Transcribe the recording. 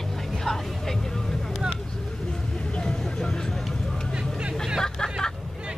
My God, you can't get over.